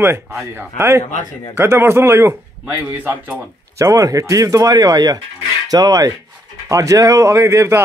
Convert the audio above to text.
में। हाँ जी हाँ। है कितने वर्ष तुम लगी? मैं हुई साहब 54। 54। ये टीम तुम्हारी है भाई। चलो भाई, और जय हो अग्नि देवता।